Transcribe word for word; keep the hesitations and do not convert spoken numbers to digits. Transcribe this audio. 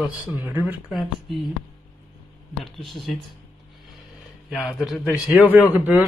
Was een rubber kwijt die daartussen zit. Ja, er, er is heel veel gebeurd.